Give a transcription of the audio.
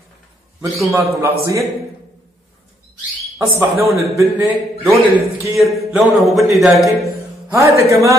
مثل ما أنتم ملاحظين أصبح لون البني، لون الذكير لونه بني داكن. هذا كمان.